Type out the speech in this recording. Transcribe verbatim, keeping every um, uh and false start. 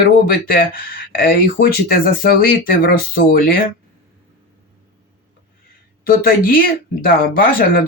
Робите е, і хочете засолити в розсолі, то тоді, да, бажано.